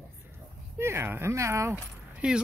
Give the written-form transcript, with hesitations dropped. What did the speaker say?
Yeah, and now he's